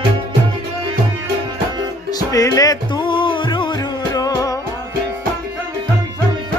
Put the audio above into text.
شپیلے تورورورو۔